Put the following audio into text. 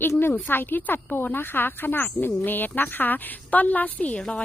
อีกหนึ่งไซส์ที่จัดโปรนะคะ ขนาด 1 เมตรนะคะ ต้นละ